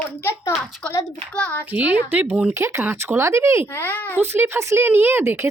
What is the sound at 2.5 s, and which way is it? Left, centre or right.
Speech, right.